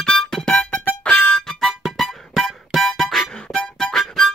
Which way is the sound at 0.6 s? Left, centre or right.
Left.